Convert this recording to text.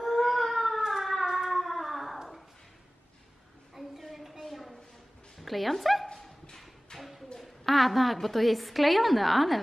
Wow! Ale trochę klejące. Klejące? A, tak, bo to jest sklejone, ale.